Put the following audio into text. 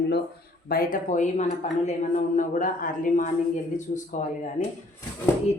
బయట పోయి మన పనులు ఏమన్నా ఉన్నా కూడా అర్లీ మార్నింగ్ వెళ్ళి చూసుకోవాలి. కానీ ఈ